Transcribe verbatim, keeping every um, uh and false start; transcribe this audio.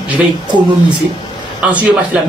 Je vais économiser. Ensuite, je vais m'acheter la